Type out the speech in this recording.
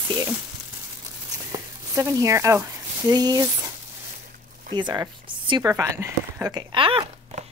See. Stuff in here. Oh, these are super fun. Okay. Ah!